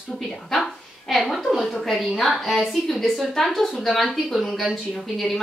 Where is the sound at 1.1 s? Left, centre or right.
Centre.